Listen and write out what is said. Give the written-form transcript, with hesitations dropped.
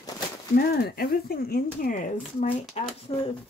Man, everything in here is my absolute